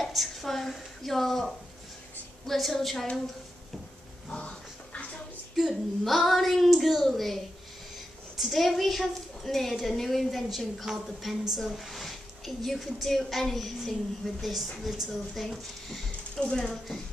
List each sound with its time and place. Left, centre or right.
0.0 s a woman's voice: centre
5.6 s a woman's voice: centre
8.4 s a woman's voice: centre
16.3 s speech: centre
16.7 s a woman's voice: centre